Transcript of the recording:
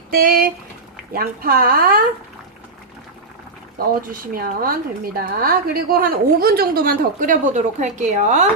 이때 양파 넣어주시면 됩니다. 그리고 한 5분 정도만 더 끓여보도록 할게요.